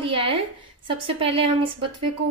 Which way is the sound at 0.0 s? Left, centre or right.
Centre.